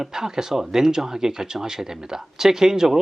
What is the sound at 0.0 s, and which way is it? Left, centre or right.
Speech, centre.